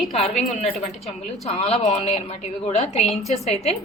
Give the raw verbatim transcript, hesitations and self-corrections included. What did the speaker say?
Carving ఉన్నటువంటి చెంబులు చాలా బాగున్నాయి అనమాట. ఇవి కూడా త్రీ ఇంచెస్ అయితే.